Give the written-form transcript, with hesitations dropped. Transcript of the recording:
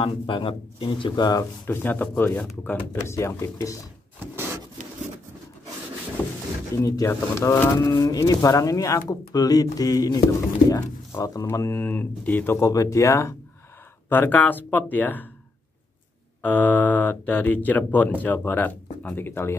Banget. Ini juga dusnya tebel ya, bukan dus yang tipis. Ini dia teman-teman. Ini barang ini aku beli di ini teman-teman ya. Kalau teman-teman di Tokopedia, Barca Sport ya, dari Cirebon, Jawa Barat. Nanti kita lihat.